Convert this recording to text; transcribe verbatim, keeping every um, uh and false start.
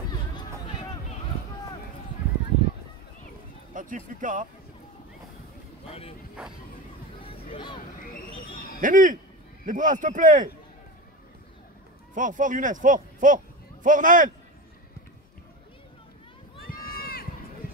Attentif, Lucas. Lenny, les bras, s'il te plaît. Fort, fort, Younes, fort, fort, fort, Naël.